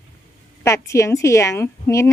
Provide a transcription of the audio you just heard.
ตัดเฉียงเฉียงนิด